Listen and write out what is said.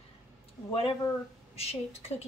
Whatever shaped cookie.